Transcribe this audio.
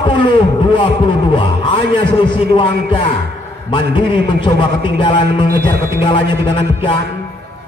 10-22, hanya selisih dua angka. Mandiri mencoba ketinggalan, mengejar ketinggalannya kita nantikan.